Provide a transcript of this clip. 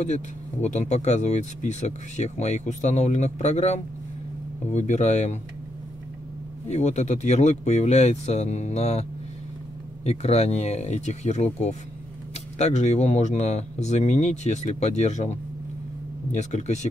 Вот он показывает список всех моих установленных программ. Выбираем. И вот этот ярлык появляется на экране этих ярлыков. Также его можно заменить, если подержим несколько секунд.